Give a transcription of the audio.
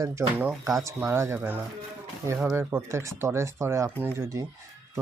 জন্য গাছ মারা যাবে না। এভাবে প্রত্যেক স্তরে স্তরে আপনি যদি।